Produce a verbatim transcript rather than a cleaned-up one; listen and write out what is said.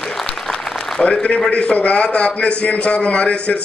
और इतनी बड़ी सौगात आपने सी एम साहब हमारे सिर।